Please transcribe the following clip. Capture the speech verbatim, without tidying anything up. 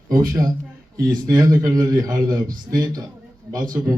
ಬಹುಶಃ ಈ ಸ್ನೇಹದ ಕಡಲಲ್ಲಿ ಹಾಡಿದ ಸ್ನೇಹಿತ ಬಾಲಸುಬ್ರಹ್ಮಣ್ಯ.